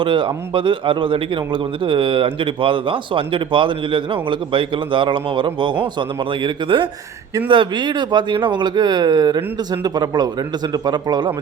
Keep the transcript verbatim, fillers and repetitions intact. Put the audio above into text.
ஒரு ஐம்பது அறுபது அடிக்கு உங்களுக்கு வந்துட்டு அஞ்சடி பாதை தான். ஸோ அஞ்சடி பாதைன்னு சொல்லியாச்சுன்னா உங்களுக்கு பைக்கெல்லாம் தாராளமாக வரும், போகும். ஸோ அந்த மாதிரி தான் இருக்குது. இந்த வீடு பார்த்தீங்கன்னா உங்களுக்கு ரெண்டு சென்ட் பரப்பளவு, ரெண்டு சென்ட் பரப்பளவில்.